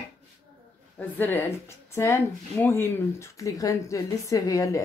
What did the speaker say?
الزرع الكتان، مهم toutes les graines، les céréales.